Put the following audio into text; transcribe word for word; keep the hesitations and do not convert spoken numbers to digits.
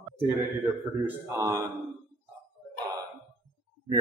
Data either produced on uh,